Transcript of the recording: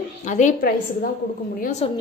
அதே ப்ரைஸுக்கு தான் கொடுக்க முடியும். ஸோ.